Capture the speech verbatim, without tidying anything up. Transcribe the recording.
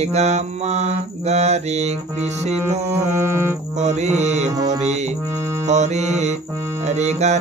গা মা গা রে কৃষ্ণ হরে হরে হরে রে গা।